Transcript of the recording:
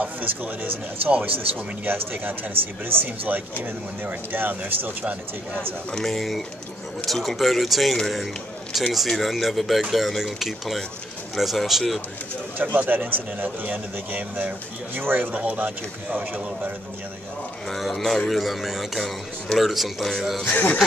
How physical it is, and it's always this way when you guys take on Tennessee, but it seems like even when they were down, they're still trying to take your heads off. I mean, we're two competitive teams, and Tennessee, they never back down. They're going to keep playing, and that's how it should be. Talk about that incident at the end of the game there. You were able to hold on to your composure a little better than the other guys. Nah, not really. I mean, I kind of blurted some things out.